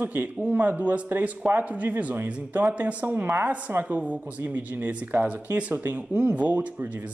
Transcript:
O quê? Uma, duas, três, quatro divisões. Então a tensão máxima que eu vou conseguir medir nesse caso aqui, se eu tenho 1 volt por divisão,